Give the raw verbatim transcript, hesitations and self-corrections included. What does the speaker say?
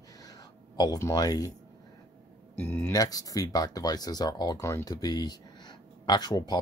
All of my next feedback devices are all going to be actual pop.